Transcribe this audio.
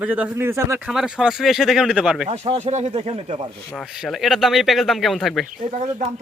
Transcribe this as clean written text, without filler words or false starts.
যে দর্শক নিতেছে আপনার খামারে সরাসরি এসে দেখেও নিতে পারবে। হ্যাঁ, সরাসরি এসে দেখে নিতে পারবে। মাশাআল্লাহ, এটার দাম, এই প্যাকেজ দাম কেমন থাকবে? এই প্যাকেজের দাম।